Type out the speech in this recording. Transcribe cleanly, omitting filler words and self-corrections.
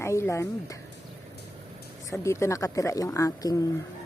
Island. So dito nakatira yung aking